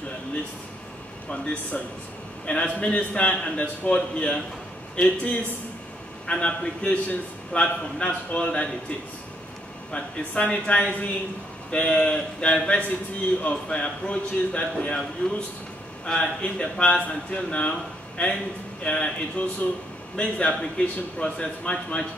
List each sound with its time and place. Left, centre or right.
1.3 s speech: left
9.9 s speech: left